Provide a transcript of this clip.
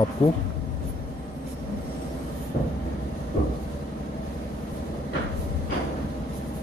आपको।